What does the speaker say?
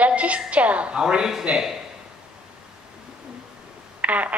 Hello, teacher. How are you today?